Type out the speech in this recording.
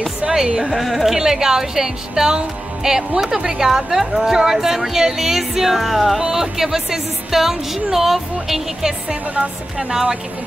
Isso aí. Que legal, gente. Então, muito obrigada, Jordan e Elísio, porque vocês estão de novo enriquecendo o nosso canal aqui com